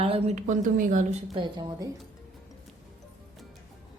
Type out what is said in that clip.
काळं मीठ पण तुम्ही घालू शकता याच्यामध्ये.